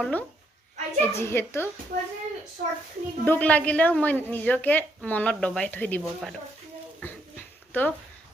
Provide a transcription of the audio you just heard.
হ'লোঁ, যিহেতু দুখ লাগিলেও মই নিজকে মনত দবাই থৈ দিব পাৰোঁ। তো।